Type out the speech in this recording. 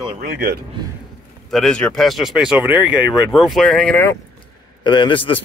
Feeling really good. That is your passenger space over there. You got your red road flare hanging out. And then this is the